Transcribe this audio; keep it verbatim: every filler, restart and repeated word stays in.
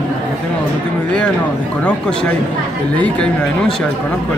No tengo, no tengo idea, no desconozco si hay, leí que hay una denuncia, desconozco.